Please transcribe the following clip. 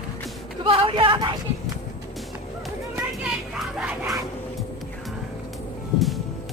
Come on, we're gonna make it! We're gonna make it! We're gonna make it!